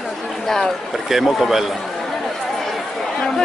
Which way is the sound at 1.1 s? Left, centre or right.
Centre.